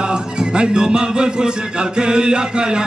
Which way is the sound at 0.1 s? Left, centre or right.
Right.